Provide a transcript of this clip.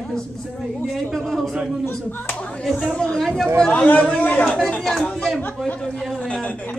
Y de ahí para abajo somos nosotros. Estamos año por año, no perdían tiempo estos viejos de antes.